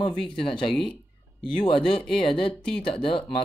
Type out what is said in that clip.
V kita nak cari. U ada, A ada, T tak ada.